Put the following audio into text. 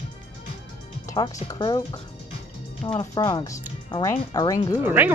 Toxicroak. A lot of frogs. Oranguru.